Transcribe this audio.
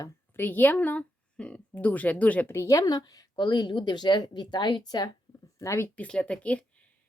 Приємно, дуже-дуже приємно, коли люди вже вітаються навіть після таких.